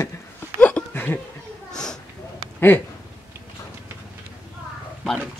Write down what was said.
Hey. Ba.